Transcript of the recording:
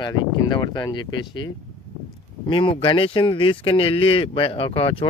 అది కింద పడుతుందని చెప్పేసి మేము గణేష్ని తీసుకుని వెళ్ళి ఒక చోట.